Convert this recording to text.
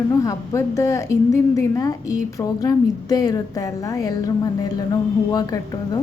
ಹಬ್ಬದ ಹಿಂದಿನ ದಿನ ಈ ಪ್ರೋಗ್ರಾಮ್ ಇದ್ದೇ ಇರುತ್ತೆ ಅಲ್ಲ, ಎಲ್ಲರ ಮನೆಯಲ್ಲೂ ಹೂವು ಕಟ್ಟೋದು.